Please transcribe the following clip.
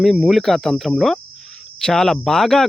మూలికా తంత్రంలో చాలా బాగా.